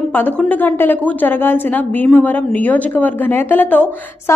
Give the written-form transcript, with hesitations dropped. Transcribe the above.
11 గంటలకు జరగాల్సిన భీమవరం నియోజకవర్గ నేతలతో